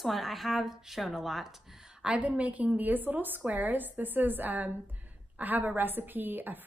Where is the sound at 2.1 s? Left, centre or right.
Right.